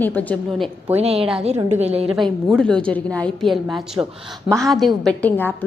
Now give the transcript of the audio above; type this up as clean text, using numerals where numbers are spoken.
నేపథ్యంలోనే పోయిన ఏడాది 2023లో జరిగిన ఐపీఎల్ మ్యాచ్లో మహాదేవ్ బెట్టింగ్ యాప్.